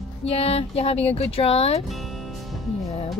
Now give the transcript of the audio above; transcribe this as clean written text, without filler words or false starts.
Yeah, you're having a good drive? Yeah.